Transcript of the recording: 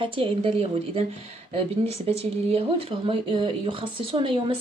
عند اليهود. إذا بالنسبة لليهود فهم يخصصون يوم.